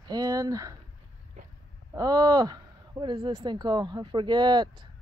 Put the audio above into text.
And oh, what is this thing called? I forget.